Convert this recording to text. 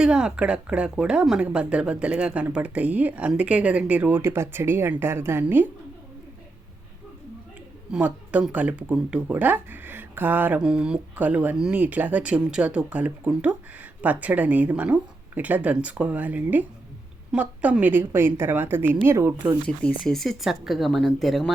అక్కడక్కడ కూడా మనకు బద్దలు బద్దలుగా కనపడతాయి. అందుకే కదండి రోటి పచ్చడి అంటారు దాన్ని. మొత్తం కలుపుకుంటూ కూడా కారము ముక్కలు అన్నీ ఇట్లాగా చెంచాతో కలుపుకుంటూ పచ్చడి అనేది మనం ఇట్లా దంచుకోవాలండి. మొత్తం మెదిగిపోయిన తర్వాత దీన్ని రోట్లోంచి తీసేసి చక్కగా మనం తిరగమా.